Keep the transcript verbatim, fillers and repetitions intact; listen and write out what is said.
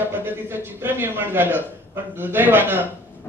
पद्धतीचं चित्र निर्माण झालं. पण दुर्दैवानं.